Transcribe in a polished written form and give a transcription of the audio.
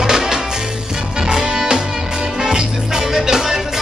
Easy style make the